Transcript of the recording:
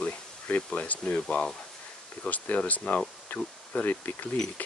Replace new valve, because there is now two very big leak.